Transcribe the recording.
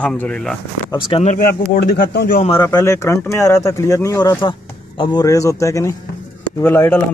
अल्हम्दुलिल्लाह। अब स्कैनर पे आपको कोड दिखाता हूँ जो हमारा पहले करंट में आ रहा था, क्लियर नहीं हो रहा था, अब वो रेज होता है कि नहीं, क्योंकि लाइट।